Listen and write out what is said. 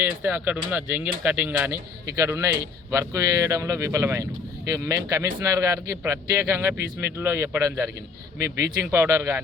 చేస్తే అక్కడ ఉన్న జంగిల్ కటింగ్ కానీ ఇక్కడ ఉన్న వర్క్ చేయడంలో విఫలమైనరు. మేము కమిషనర్ గారికి ప్రత్యేకంగా పీస్ మీట్లో చెప్పడం జరిగింది. మీ బ్లీచింగ్ పౌడర్ కానీ.